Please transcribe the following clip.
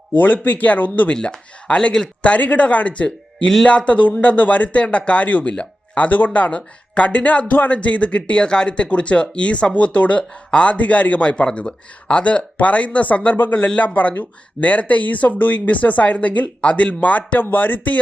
ഒളിപ്പിക്കാൻ ഒന്നുമില്ല, അല്ലെങ്കിൽ തരികിട കാണിച്ച് ഇല്ലാത്തതുണ്ടെന്ന് വരുത്തേണ്ട കാര്യവുമില്ല. അതുകൊണ്ടാണ് കഠിനാധ്വാനം ചെയ്ത് കിട്ടിയ കാര്യത്തെക്കുറിച്ച് ഈ സമൂഹത്തോട് ആധികാരികമായി പറഞ്ഞത്. അത് പറയുന്ന സന്ദർഭങ്ങളിലെല്ലാം പറഞ്ഞു. നേരത്തെ is of doing business ആയിരുന്നെങ്കിൽ അതിൽ മാറ്റം വരുത്തി.